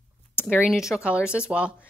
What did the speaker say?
Very neutral colors as well.